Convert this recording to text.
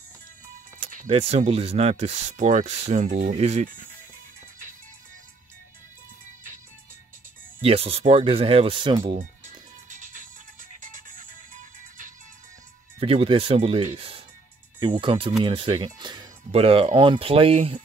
That symbol is not the Spark symbol, is it? Yeah, so Spark doesn't have a symbol. Forget what that symbol is. It will come to me in a second. But on play,